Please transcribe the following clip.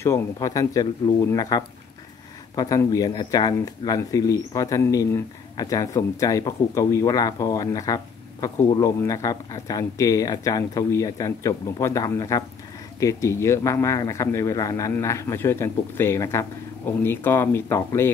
ช่วงหลวงพ่อท่านจรูนนะครับ พ่อท่านเหวียนอาจารย์ลันสิริพ่อท่านนินอาจารย์สมใจพระครูกวีวราภรณ์นะครับพระครูลมนะครับอาจารย์เกอาจารย์ทวีอาจารย์จบหลวงพ่อดำนะครับเกจิเยอะมากๆนะครับในเวลานั้นนะมาช่วยกันปลุกเสกนะครับองค์นี้ก็มีตอกเลข